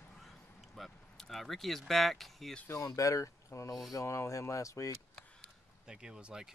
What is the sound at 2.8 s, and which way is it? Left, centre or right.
Speech, left.